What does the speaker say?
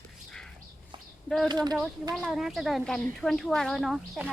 โดยรวมเราก็คิดว่าเราน่าจะเดินกันทั่วๆแล้วเนาะใช่ไหม?